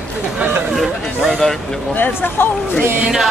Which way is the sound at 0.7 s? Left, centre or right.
Centre.